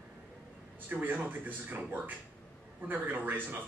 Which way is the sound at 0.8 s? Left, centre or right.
Right.